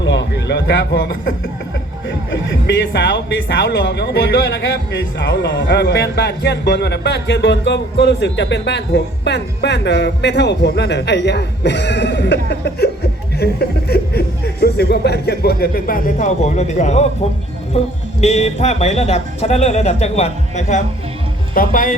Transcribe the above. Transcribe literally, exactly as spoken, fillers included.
หลอกอีกแล้ว ครับผม มีสาวมีสาวหลอกอยู่ข้างบนด้วยนะครับ มีสาวหลอก เออเป็นบ้านเคียนบนวะนะบ้านเคียนบนก็ก็รู้สึกจะเป็นบ้านผมบ้านบ้านเออแม่เท่าผมแล้วเนี่ย ไอ้ยะ รู้สึกว่าบ้านเคียนบนเนี่ยเป็นบ้านแม่เท่าผมแล้วนี่โอ้ผมผมมีผ้าไหมระดับชนะเลิศระดับจังหวัดนะครับ ต่อไป